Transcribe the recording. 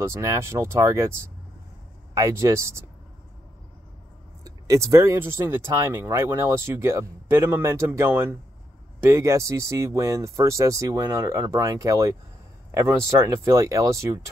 Those national targets. It's very interesting, the timing, right? When LSU get a bit of momentum going, big SEC win, the first SEC win under Brian Kelly. Everyone's starting to feel like LSU